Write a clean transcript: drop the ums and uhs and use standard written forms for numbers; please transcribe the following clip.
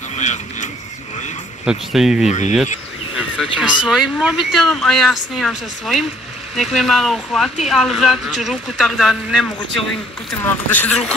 Sad ćete i vi vidjeti. Sa svojim mobitelom, a ja snimam sa svojim. Nek me malo uhvati, ali vratit ću ruku tako da ne mogu cijelim putem ovako držati ruku.